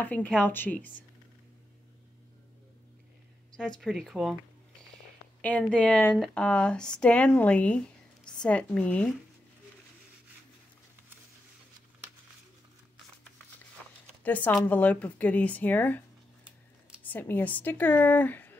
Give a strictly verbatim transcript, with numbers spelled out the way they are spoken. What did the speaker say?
Laughing Cow cheese. So that's pretty cool. And then uh, Stanley sent me this envelope of goodies here. Sent me a sticker.